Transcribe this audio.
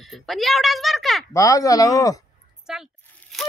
पण एवढाच बर का. बास झाला हो. चाल.